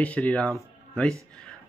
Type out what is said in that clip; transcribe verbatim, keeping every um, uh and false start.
Shri Ram. Guys.